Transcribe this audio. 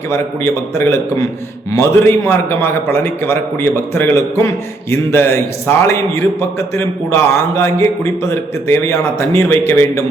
வரக்கூடிய பக்தர்களுக்கும் மதுரை மார்க்கமாக பழனிக்கு வரக்கூடிய பக்தர்களுக்கும் இந்த சாலையின் இரு பக்கத்திலும் கூட ஆங்காங்கே குடிப்பதற்கு தேவையான தண்ணீர் வைக்க வேண்டும்.